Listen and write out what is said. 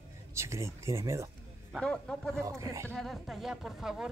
Chiquilín, ¿tienes miedo? No, no podemos entrar hasta allá, por favor.